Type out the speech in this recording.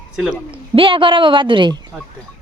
ছিল। বিয়া করাবো বাদুরে। আচ্ছা।